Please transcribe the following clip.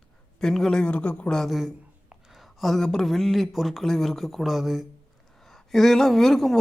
பெண்களை வெறுக்கக்கூடாது, அதுக்கப்புறம் வெள்ளி பொருட்களை வெறுக்கக்கூடாது. இதையெல்லாம் வெறுக்கும்.